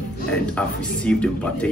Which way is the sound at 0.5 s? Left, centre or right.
Centre.